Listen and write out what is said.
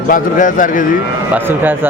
বাছুর খায় 4 কেজি। বাছুর খায়।